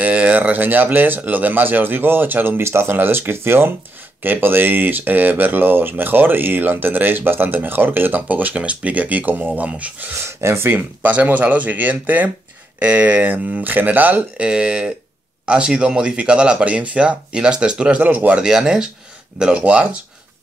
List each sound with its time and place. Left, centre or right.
0.0 s speech: right
9.5 s speech: right
10.2 s speech: right
10.7 s speech: right
14.3 s speech: centre
18.0 s speech: right
18.4 s speech: centre